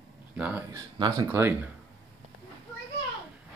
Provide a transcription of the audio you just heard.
It's nice. Nice and clean.